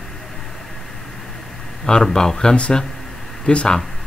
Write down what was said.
4 و5 9.